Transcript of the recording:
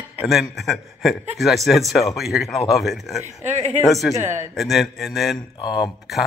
And then, because I said so, you're gonna love it. It is good. And then.